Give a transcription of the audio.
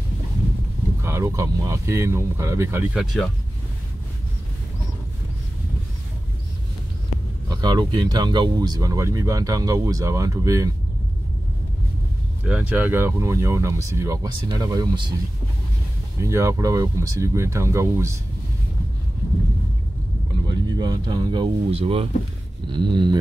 Ku kaalo kammwe akeeno mukalabe kali katya. Akaalo k'entangawuuzi, bano balimi ba ntangawuuzi abantu beeno. Era nkyayagala kunoonyawo na musiri lwakuba sinalabayo musiri. Naye njagala kulabayo ku musiri gw'entangawuuzi. Bano balimi ba ntangawuuzi oba.